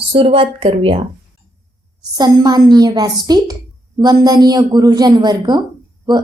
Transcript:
सुरुवात करूया. सन्माननीय व्यासपीठ, वंदनीय गुरुजन वर्ग व